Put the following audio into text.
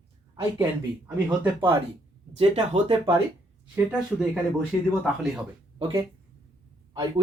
I can be, আমি হতে পারি। যেটা হতে পারি সেটা শুধু এখানে বসিয়ে দিব, তাহলেই হবে। ওকে, আই.